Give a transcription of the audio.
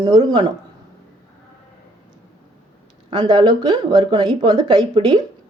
நொறுங்கணும், அந்த அளவுக்கு வறுக்கணும். இப்போ வந்து கைப்பிடி.